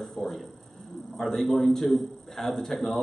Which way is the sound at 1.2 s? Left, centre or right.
Centre.